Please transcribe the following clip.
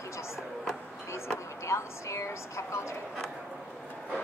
He just basically went down the stairs, kept going through.